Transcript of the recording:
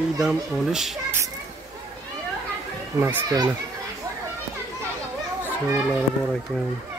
Dam olish maskani. Sovrinlari bor ekan.